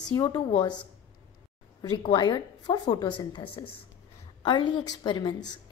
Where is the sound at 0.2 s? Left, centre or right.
Centre.